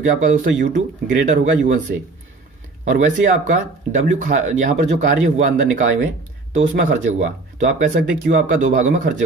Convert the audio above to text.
क्योंकि आपका दोस्तों U2 greater होगा U1 से। और वैसे ही आपका W यहाँ पर जो कार्य हुआ अंदर निकाय में तो उसमें खर्च हुआ, तो आप कह सकते हैं Q आपका दो भागों में खर्च।